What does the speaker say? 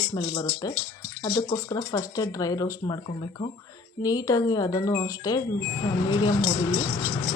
Smell ಬರುತ್ತೆ. ಅದಕ್ಕೋಸ್ಕರ ಫಸ್ಟೇ ಡ್ರೈ ರೋಸ್ಟ್ ಮಾಡ್ಕೊಬೇಕು ನೀಟಾಗಿ. ಅದನ್ನು ಅಷ್ಟೇ ಮೀಡಿಯಮ್ ಉರಿಲಿ.